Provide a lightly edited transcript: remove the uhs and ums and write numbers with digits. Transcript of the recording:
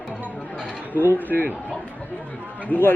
그거 혹시 누가